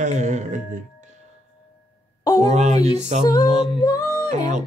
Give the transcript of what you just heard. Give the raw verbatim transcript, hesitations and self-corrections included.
Or are you someone out